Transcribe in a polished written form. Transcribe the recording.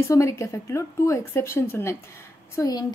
మెసోమెరిక్ ఎఫెక్ట్లో 2 exceptions ఉన్నాయి. So ఏంటి?